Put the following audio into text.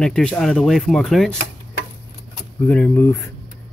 Connectors out of the way for more clearance. We're going to remove